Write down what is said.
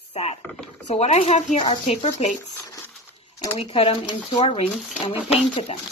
Sad. So what I have here are paper plates, and we cut them into our rings and we painted them.